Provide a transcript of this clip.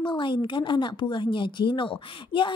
Melainkan anak buahnya Gino. Ya.